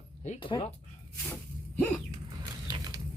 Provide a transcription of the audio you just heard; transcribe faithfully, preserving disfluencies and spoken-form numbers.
Hei, goblok.